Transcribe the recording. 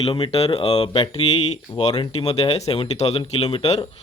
Kilometre battery वॉरंटीमध्ये आहे, 70,000 kilometre.